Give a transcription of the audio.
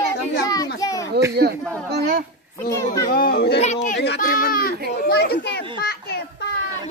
Oh iya, Bang ya. Ingat. Waju kepak, kepak.